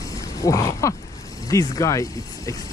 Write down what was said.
Oh, this guy, it's